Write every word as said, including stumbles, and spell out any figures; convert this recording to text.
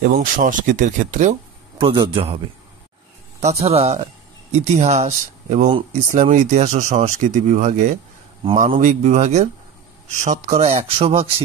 এবং সংস্কৃতের ক্ষেত্রেও প্রযোজ্য হবে। তাছাড়া ইতিহাস এবং ইসলামের ইতিহাস ও সংস্কৃতি বিভাগে মানবিক বিভাগের শতকরা একশো ভাগ।